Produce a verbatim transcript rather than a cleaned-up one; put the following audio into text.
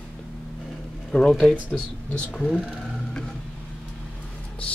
Rotates this, the screw.